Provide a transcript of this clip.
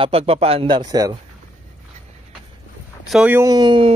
Pagpapaandar, sir. So yung